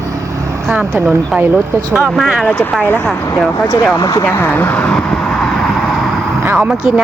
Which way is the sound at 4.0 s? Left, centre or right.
Left.